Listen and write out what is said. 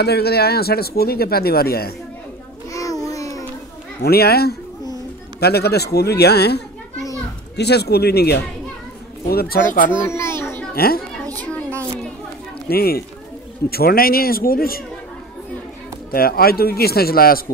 पैह्ले बी कदें आया साढ़े स्कूल कि पैह्ली बारी आया? हून ही आया? पैह्ले कदें स्कूल बी गया है? नहीं। किसे स्कूल भी नहीं गया? उधर साढ़े घर ने छोड़ना ही नहीं। हैं? कोई छोड़ना ही नहीं। नहीं, छोड़ना ही नहीं है स्कूल बिच। ते अज्ज तुगी किसने चलाया स्कूल?